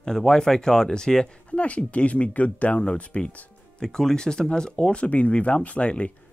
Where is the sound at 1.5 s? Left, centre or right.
Left.